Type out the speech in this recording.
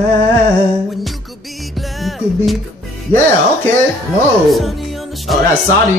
When you could be glad. You could be. Yeah, okay. Whoa. Oh, that's Saudi.